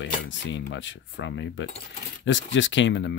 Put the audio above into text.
Haven't seen much from me, but this just came in the